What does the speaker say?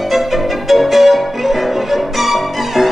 (no speech)